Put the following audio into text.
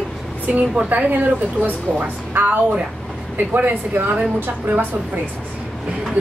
Sin importar el género que tú escojas. Ahora, recuérdense que van a haber muchas pruebas sorpresas.